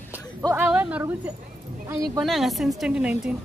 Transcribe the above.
Oh, awe mara ukuthi angikubonanga since 2019.